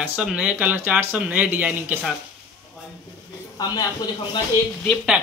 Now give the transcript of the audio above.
सब नए colour chart, सब नए डिजाइनिंग के साथ। अब मैं आपको दिखाऊंगा एक डीप टाइप।